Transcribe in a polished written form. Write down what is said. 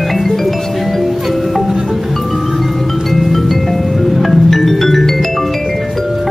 (no speech)